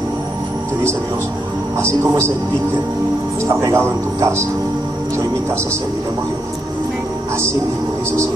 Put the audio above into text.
Te dice Dios, así como ese sticker está pegado en tu casa, yo y mi casa serviremos a Jehová. Así mismo dice el Señor.